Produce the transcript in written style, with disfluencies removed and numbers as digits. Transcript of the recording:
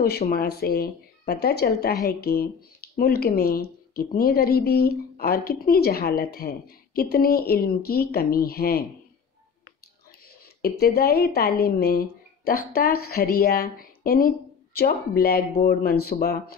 शुमार से पता चलता है कि मुल्क में कितनी गरीबी और कितनी जहालत है, कितनी इल्म की कमी है। इब्तिदाई तालीम में तख्ता खरिया यानी चौक ब्लैक बोर्ड मंसूबा।